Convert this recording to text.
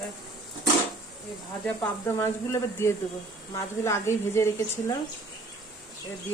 এই ভাজা পাবদা মাছগুলো এবার দিয়ে দেবো। মাছগুলো আগেই ভেজে রেখেছিলাম, এবার দিয়ে।